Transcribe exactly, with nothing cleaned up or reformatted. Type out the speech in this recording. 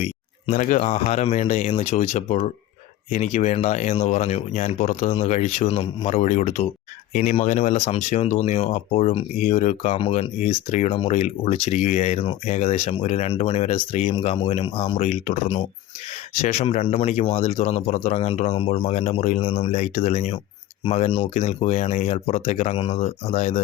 നിനക്ക് ആഹാരം വേണ്ടേ എന്ന് ചോദിച്ചപ്പോൾ എനിക്ക് വേണ്ട എന്ന് പറഞ്ഞു. ഞാൻ പുറത്തുനിന്ന് കഴിച്ചുവെന്നും മറുപടി കൊടുത്തു. ഇനി മകന് വല്ല സംശയവും തോന്നിയോ? അപ്പോഴും ഈ ഒരു കാമുകൻ ഈ സ്ത്രീയുടെ മുറിയിൽ ഒളിച്ചിരിക്കുകയായിരുന്നു. ഏകദേശം ഒരു രണ്ട് മണിവരെ സ്ത്രീയും കാമുകനും ആ മുറിയിൽ തുടർന്നു. ശേഷം രണ്ട് മണിക്ക് വാതിൽ തുറന്ന് പുറത്തിറങ്ങാൻ തുടങ്ങുമ്പോൾ മകൻ്റെ മുറിയിൽ നിന്നും ലൈറ്റ് തെളിഞ്ഞു. മകൻ നോക്കി നിൽക്കുകയാണ് ഇയാൾ പുറത്തേക്കിറങ്ങുന്നത്. അതായത്.